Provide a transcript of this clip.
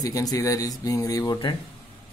You can see that it's being rebooted.